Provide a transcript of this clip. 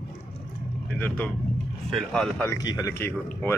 इधर तो फ़िलहाल हल्की हल्की हो।